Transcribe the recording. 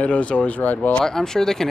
Nittos always ride well. I'm sure they can